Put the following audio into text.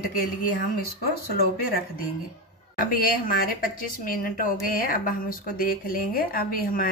के लिए हम इसको स्लो पे रख देंगे। अब ये हमारे 25 मिनट हो गए हैं। अब हम इसको देख लेंगे। अभी हमारे।